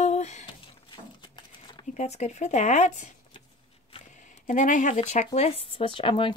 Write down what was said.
I think that's good for that. And then I have the checklists, which I'm going